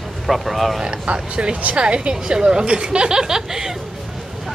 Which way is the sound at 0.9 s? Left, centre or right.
Right.